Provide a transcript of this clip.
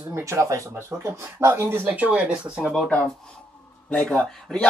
Mixture of isomers. Okay, now in this lecture we are discussing about reaction.